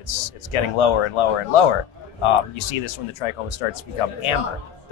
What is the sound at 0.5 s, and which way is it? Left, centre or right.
Speech, left.